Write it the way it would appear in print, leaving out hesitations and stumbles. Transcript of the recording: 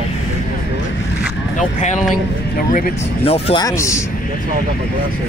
No paneling, no rivets. No flaps.